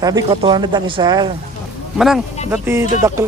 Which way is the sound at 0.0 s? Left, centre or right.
Centre.